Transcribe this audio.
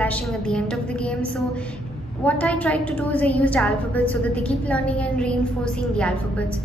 Flashing at the end of the game. So what I tried to do is I used alphabets so that they keep learning and reinforcing the alphabets.